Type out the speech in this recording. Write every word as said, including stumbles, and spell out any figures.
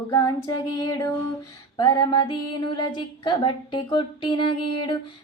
గాంచగీడు, పరమదీనుల చిక్కబట్టి కొట్టిన గీడు.